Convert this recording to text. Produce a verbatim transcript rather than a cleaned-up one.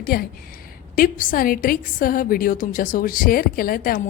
आहे. टिप्स आणि ट्रिक्ससह व्हिडिओ तुमच्यासोबत शेअर केला आहे, त्यामुळे.